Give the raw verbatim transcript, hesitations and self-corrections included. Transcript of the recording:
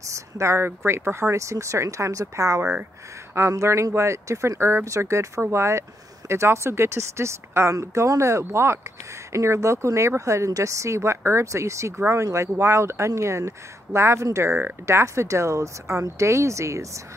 That are great for harnessing certain times of power, um, learning what different herbs are good for what. It's also good to just um, go on a walk in your local neighborhood and just see what herbs that you see growing, like wild onion, lavender, daffodils, um, daisies.